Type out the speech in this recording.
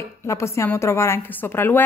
La possiamo trovare anche sopra il web.